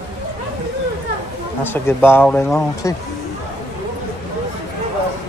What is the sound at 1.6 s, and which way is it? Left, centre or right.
Speech, centre.